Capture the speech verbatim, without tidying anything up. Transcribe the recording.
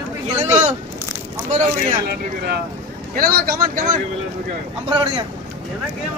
இளங்கோ ஐம்பது ரூபா கொடுங்க. Ilango come on come on ஐம்பது ரூபா கொடுங்க.